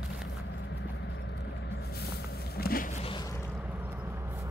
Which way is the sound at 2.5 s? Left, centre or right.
Left.